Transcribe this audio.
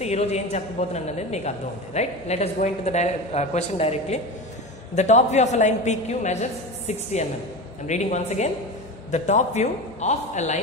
ఈరోజు ఏం చెప్పబోతున్నాను అనేది మీకు అర్థం అవుతుంది, right? Let us going to the question directly. The top view of a line PQ measures 60 mm. I'm reading once again. The top view of a line.